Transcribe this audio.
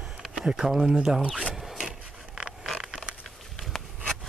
They're calling the dogs.